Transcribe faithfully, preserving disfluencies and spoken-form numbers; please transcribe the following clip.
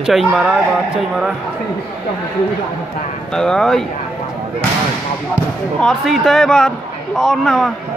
ចេញមកហើយបាទចេញមកហើយទៅហើយអត់ស៊ីទេបាទល្អណាស់បាទ។